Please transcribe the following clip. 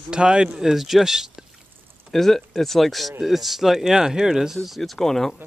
Tide is just, is it? It's like, yeah, here it is. It's going out.